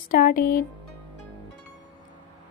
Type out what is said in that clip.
Started.